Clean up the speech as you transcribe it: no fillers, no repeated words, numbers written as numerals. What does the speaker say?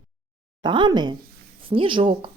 Саме сніжок.